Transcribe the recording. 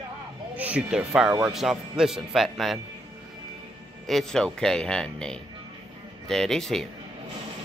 Shoot their fireworks off. Listen, fat man. It's okay, honey. Daddy's here.